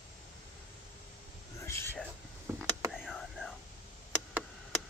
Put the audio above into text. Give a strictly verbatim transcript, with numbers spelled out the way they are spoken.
Oh, shit. Hang on now.